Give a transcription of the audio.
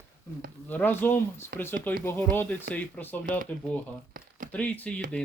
Разом з Пресвятою Богородицею прославляти Бога. Трійці єдиний.